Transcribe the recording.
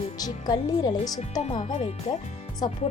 ஏற்றி கல்லீரலை சுத்தமாக வைக்க சப்போர்ட்.